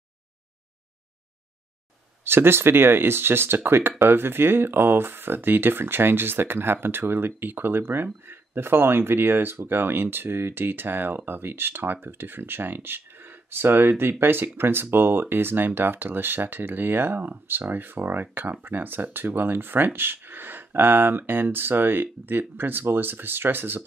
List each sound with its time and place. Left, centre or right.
2.2 s speech: right